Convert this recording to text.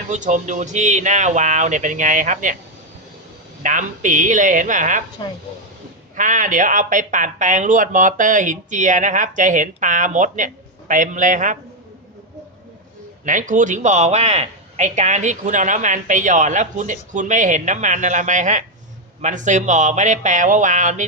ผู้ชมดูที่หน้าวาล์วเนี่ยเป็นไงครับเนี่ย ดำปีเลยเห็นไหมครับ ใช่ ถ้าเดี๋ยวเอาไปปัดแปลงลวดมอเตอร์หินเจียนะครับ จะเห็นตามดเนี่ยเต็มเลยครับ นั้นครูถึงบอกว่าไอการที่คุณเอาน้ำมันไปหยอดแล้วคุณไม่เห็นน้ำมันอะไรไหมฮะ มันซึมออกไม่ได้แปลว่าวาล์วไม่